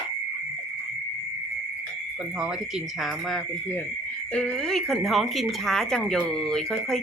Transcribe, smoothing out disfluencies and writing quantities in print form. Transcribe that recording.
คนท้องก็จะกินช้ามากเพื่อนๆ เอ้ยคนท้องกินช้าจังเลยค่อยๆ